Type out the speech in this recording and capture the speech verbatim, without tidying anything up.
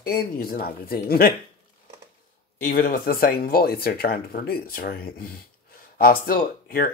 And using autotune. Even with the same voice they're trying to produce, right? I'll still hear.